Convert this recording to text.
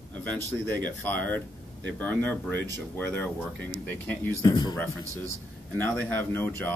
Eventually they get fired, they burn their bridge of where they're working, they can't use them for references, and now they have no job.